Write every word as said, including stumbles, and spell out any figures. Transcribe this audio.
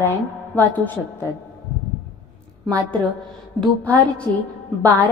वाचू शकतात. मात्र दुपारची बारा.